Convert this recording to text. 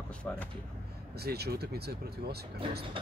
Stvarati. Sljedeća utakmica je protiv Osijeka.